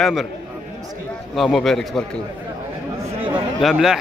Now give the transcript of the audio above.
عامر، اللهم بارك تبارك الله. لا ملاح.